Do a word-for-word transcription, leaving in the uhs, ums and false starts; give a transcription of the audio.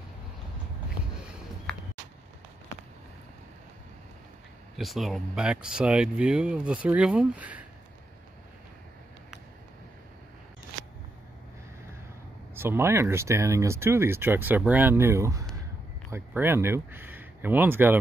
Just a little backside view of the three of them. So my understanding is two of these trucks are brand new, like brand new, and one's got a